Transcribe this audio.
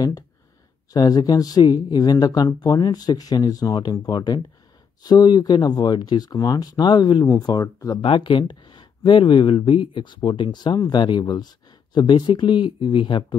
So as you can see, even the component section is not important, so you can avoid these commands. Now we will move forward to the backend, where we will be exporting some variables. So basically we have to